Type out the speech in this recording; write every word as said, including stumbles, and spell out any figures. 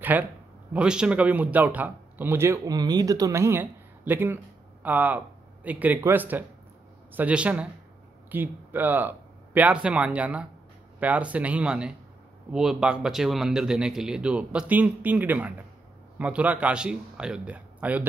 खैर, भविष्य में कभी मुद्दा उठा तो मुझे उम्मीद तो नहीं है, लेकिन आ, एक रिक्वेस्ट है, सजेशन है कि आ, प्यार से मान जाना, प्यार से नहीं माने वो बचे हुए मंदिर देने के लिए, जो बस तीन तीन की डिमांड है, मथुरा, काशी, अयोध्या। अयोध्या।